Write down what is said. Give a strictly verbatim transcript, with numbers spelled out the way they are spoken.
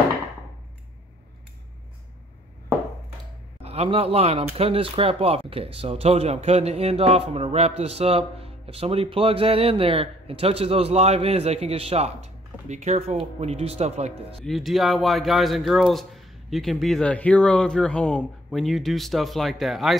I'm not lying, I'm cutting this crap off. Okay, so I told you I'm cutting the end off. I'm gonna wrap this up. If somebody plugs that in there and touches those live ends, they can get shocked. Be careful when you do stuff like this. You D I Y guys and girls, you can be the hero of your home when you do stuff like that. I